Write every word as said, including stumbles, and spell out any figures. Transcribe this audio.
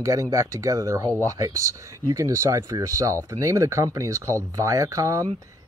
Getting back together their whole lives. You can decide for yourself. The name of the company is called Viacom.